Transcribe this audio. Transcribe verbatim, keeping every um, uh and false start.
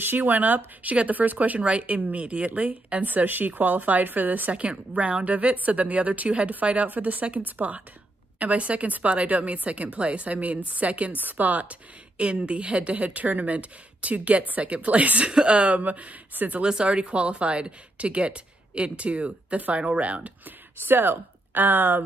She went up, she got the first question right immediately, and so she qualified for the second round of it. So then the other two had to fight out for the second spot. And by second spot, I don't mean second place. I mean second spot in the head-to-head tournament to get second place, um, since Alyssa already qualified to get into the final round. So, um,